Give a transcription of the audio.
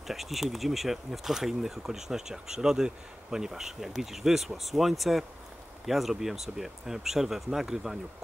Cześć, dzisiaj widzimy się w trochę innych okolicznościach przyrody, ponieważ jak widzisz, wysło słońce. Ja zrobiłem sobie przerwę w nagrywaniu.